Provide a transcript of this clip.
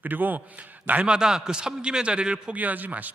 그리고 날마다 그 섬김의 자리를 포기하지 마십시오.